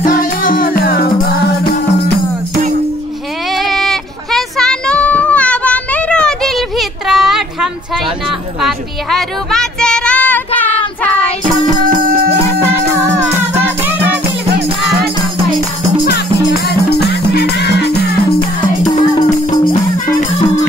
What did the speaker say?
हे सानो अब मेरो दिलभित्र ठाउँ छैन, पापीहरू बाँचेर काम छैन। हे सानो अब मेरो दिलभित्र ठाउँ छैन, पापीहरू बाँचेर काम छैन।